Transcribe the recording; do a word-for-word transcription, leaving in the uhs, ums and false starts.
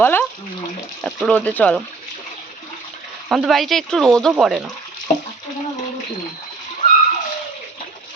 বলো, একটু রোদে চলো। আমাদের বাড়িতে একটু রোদও পড়ে না। আজকে যেন রোদ ওঠেনি।